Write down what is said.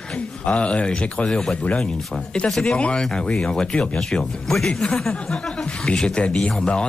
Ah, j'ai crevé au bois de Boulogne une fois. Et t'as fait des ronds? Ah oui, en voiture, bien sûr. Oui. Puis j'étais habillé en baronne.